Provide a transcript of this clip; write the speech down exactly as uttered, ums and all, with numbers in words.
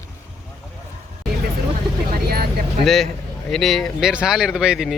ಅಂದೆ ಇನಿ ಮೇರ್ ಸಾಲ ಇರ್ದು ಬೈದಿನಿ.